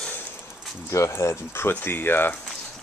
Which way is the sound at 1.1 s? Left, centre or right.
Left.